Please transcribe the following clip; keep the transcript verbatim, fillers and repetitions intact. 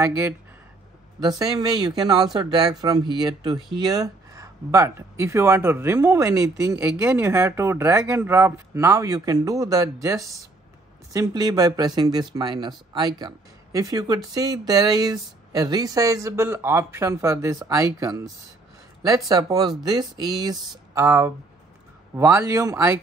It. The same way you can also drag from here to here. But if you want to remove anything, again you have to drag and drop. Now you can do that just simply by pressing this minus icon. If you could see, there is a resizable option for these icons. Let's suppose this is a volume icon.